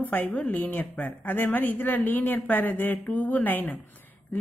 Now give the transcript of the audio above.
5 linear pair. அதே மாதிரி இதில் லீனியர் பேர் இது 2 9.